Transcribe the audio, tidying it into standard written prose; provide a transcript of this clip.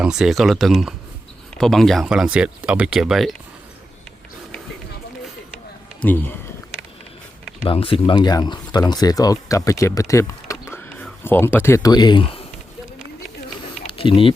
รั่งเศสก็เลยตึง เพราะบางอย่างฝรั่งเศสเอาไปเก็บไว้ นี่ บางสิ่งบางอย่างฝรั่งเศสก็เอากลับไปเก็บประเทศ ของประเทศตัวเอง ทีนี้